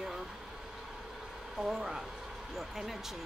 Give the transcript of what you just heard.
Your aura, your energy.